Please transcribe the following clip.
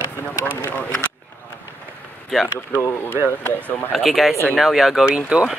Singapore made or India. Yeah. 30 well, so mahal. Okay guys, so now we are going to